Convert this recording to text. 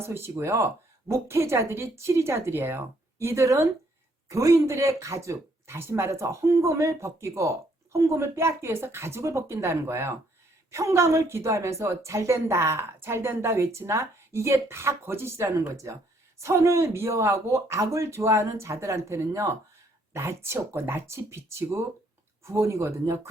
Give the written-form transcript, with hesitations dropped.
솥이고요. 목회자들이 치리자들이에요. 이들은 교인들의 가죽, 다시 말해서 헌금을 벗기고 헌금을 빼앗기 위해서 가죽을 벗긴다는 거예요. 평강을 기도하면서 잘 된다, 잘 된다 외치나 이게 다 거짓이라는 거죠. 선을 미워하고 악을 좋아하는 자들한테는요, 낯이 없고 낯이 비치고 구원이거든요.